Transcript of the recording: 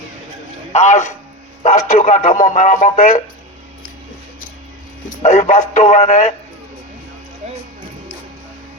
আজ রাষ্ট্রীয় কাঠামো মেরামতে এই বাস্তবায়নে।